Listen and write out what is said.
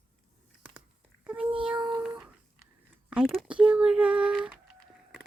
잠깐만요. 아이고 귀여워라.